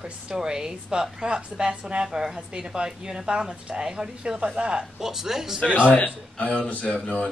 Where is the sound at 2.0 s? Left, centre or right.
Centre.